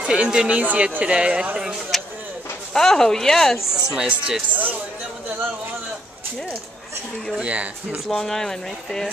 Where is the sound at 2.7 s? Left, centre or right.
Centre.